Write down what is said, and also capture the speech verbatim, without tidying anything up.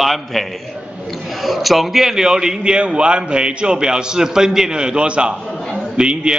安培，总电流零点五安培，就表示分电流有多少？零点。